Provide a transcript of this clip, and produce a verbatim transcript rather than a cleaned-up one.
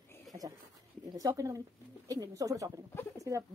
अच्छा, स्टॉप करना, एक मिनट, छोड़ो, स्टॉप करना। इसके।